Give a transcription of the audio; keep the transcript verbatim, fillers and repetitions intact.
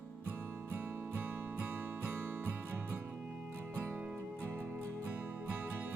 (no speech)